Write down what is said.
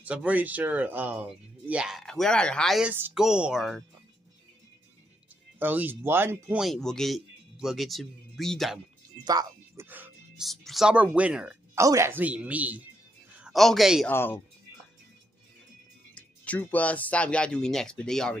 So I'm pretty sure, yeah, whoever has the highest score, at least 1 point will get to be the summer winner. Oh, that's me. Okay, Troopa, stop, we gotta do it next, but they already.